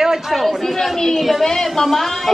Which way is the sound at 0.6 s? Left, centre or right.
Centre.